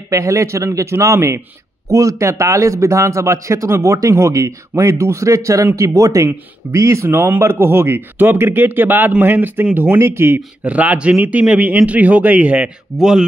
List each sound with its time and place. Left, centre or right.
0.1 s a man's voice: right
10.6 s speech: right
12.9 s speech: centre